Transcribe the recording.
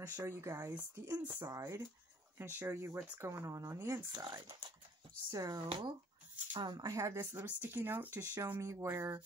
I'll show you guys the inside and show you what's going on on the inside. So I have this little sticky note to show me where